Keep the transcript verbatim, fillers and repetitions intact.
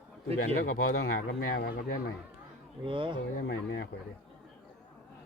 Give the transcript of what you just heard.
ตู้แบนแล้วก็พอต้องหากับแม่ว่ากับยายใหม่ เออ เออยายใหม่แม่ข่อยเด้